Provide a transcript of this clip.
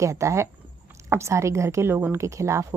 कहता है। अब सारे घर के लोग उनके खिलाफ।